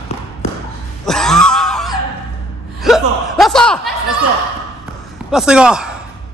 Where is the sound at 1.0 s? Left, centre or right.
Centre.